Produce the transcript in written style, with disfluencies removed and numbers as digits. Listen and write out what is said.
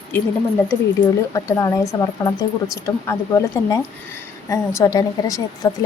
ഇതിന്റെ മുന്നത്തെ വീഡിയോയിൽ ഒറ്റ നാണയ സമർപ്പണത്തെക്കുറിച്ചിട്ടും അതുപോലെ തന്നെ ചോറ്റാനിക്കര ക്ഷേത്രത്തിലെ.